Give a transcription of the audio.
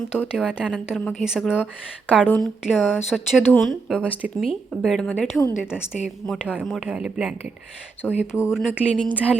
तेव्हा त्यानंतर मग हे सगळं काढून स्वच्छ धुवून व्यवस्थित मी बेडमध्ये ठेवून देत असते हे मोठेवाले ब्लँकेट. सो हे पूर्ण क्लिनिंग झाली.